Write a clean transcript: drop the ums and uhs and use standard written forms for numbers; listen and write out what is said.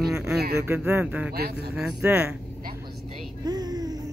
That was deep.